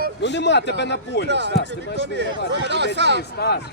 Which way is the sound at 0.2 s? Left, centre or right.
Left.